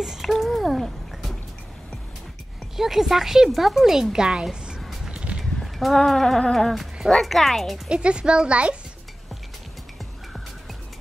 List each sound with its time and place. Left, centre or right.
0.0 s a sound: centre
2.7 s speech: centre
3.9 s speech: centre
5.1 s a sound: right
5.4 s a sound: centre
6.0 s music: centre
6.7 s speech: centre
7.1 s speech: centre
7.9 s a child's voice: right